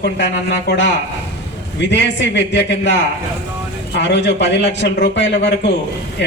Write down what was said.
చదువుకుంటానన్నా కూడా విదేశీ విద్య కింద ఆ రోజు 10 లక్షల రూపాయల వరకు.